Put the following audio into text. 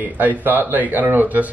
I thought, like, I don't know, just